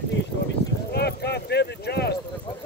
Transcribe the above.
Svaka tebi čast.